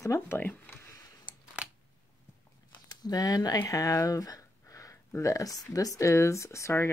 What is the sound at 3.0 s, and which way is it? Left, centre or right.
Speech, left.